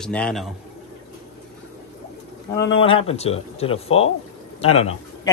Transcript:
Nano. I don't know what happened to it. Did it fall? I don't know.